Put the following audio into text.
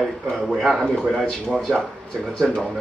伟汉还没回来的情况下，整个阵容呢。